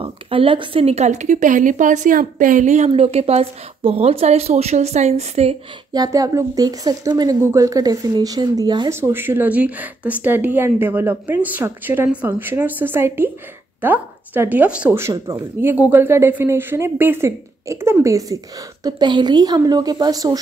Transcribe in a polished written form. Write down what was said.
अलग से निकाल, क्योंकि पहले ही हम लोग के पास बहुत सारे सोशल साइंस थे। यहाँ पे आप लोग देख सकते हो मैंने गूगल का डेफिनेशन दिया है, sociology the study and development, structure and function of society, the study of social problem. ये गूगल का डेफिनेशन है, बेसिक, एकदम बेसिक। तो पहले ही हम लोग के पास।